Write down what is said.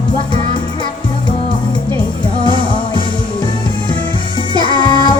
ว่าอาฮักน้องใจจอย สาว